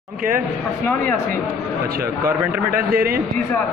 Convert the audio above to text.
क्या है? अरसलान यासीन। अच्छा, कारपेंटर में टेस्ट दे रहे हैं? जी सर।